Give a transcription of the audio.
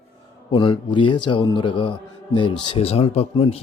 오늘 우리의 작은 노래가 내일 세상을 바꾸는